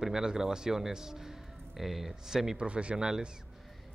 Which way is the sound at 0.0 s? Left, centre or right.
Centre.